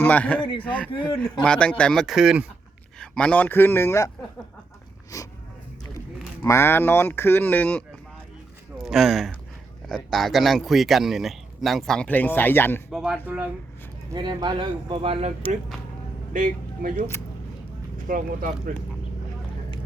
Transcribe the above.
มา คืนอีก2 คืน มาตั้งแต่เมื่อคืน มานอนคืนหนึ่งแล้ว มานอนคืนหนึ่ง เออ ตาก็นั่งคุยกันอยู่นี่นั่งฟังเพลงสายยัน บาบานตุลังเงี้ยมาเลยบาบานลังปรึก เด็กมายุบ กลองมาตอนปรึก